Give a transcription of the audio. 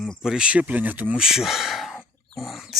Перещеплення, тому що.